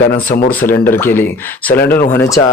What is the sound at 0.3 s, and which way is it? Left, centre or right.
Speech, left.